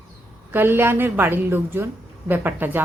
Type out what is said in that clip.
কল্যাণের বাড়ির লোকজন ব্যাপারটা।